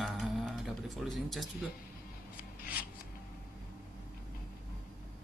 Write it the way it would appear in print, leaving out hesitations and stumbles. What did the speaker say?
Dapat evolution chest juga.